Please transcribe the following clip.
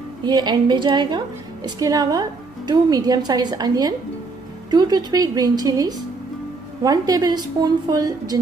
ये एंड में जाएगा। इसके अलावा 2 medium size onion, 2 to 3 green chillies, 1 tablespoonful।